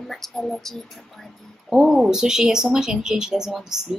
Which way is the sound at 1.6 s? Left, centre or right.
Centre.